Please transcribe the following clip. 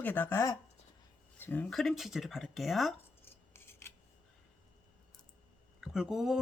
에다가 지금 크림치즈를 바를게요. 골고루.